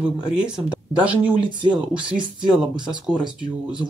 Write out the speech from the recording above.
рейсом, даже не улетела, усвистела бы со скоростью звука.